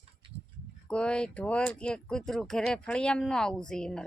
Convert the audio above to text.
કોઈ ઢોર કે કૂતરું ઘરે ફળિયામાં ન આવવું જોઈએ. મારે.